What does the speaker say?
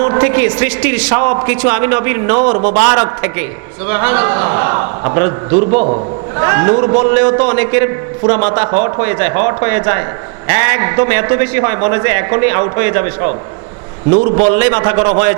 নূর থেকে সৃষ্টির সব কিছু আমি নবীর নূর মোবারক থেকে। আপনারা দুর্বল, নূর বললেও তো অনেকের পুরো মাথা হট হয়ে যায়, হট হয়ে যায় একদম, এত বেশি হয় মনে হয় যে এখনই আউট হয়ে যাবে সব। নূর বললে মাথা গরম হয়ে।